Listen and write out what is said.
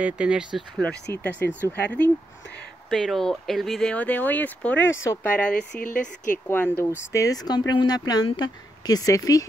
Tener sus florcitas en su jardín. Pero el video de hoy es por eso, para decirles que cuando ustedes compren una planta, que se fijen.